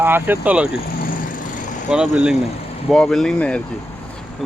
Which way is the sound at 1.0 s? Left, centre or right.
Left.